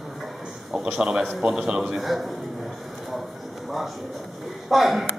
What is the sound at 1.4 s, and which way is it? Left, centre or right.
Speech, centre.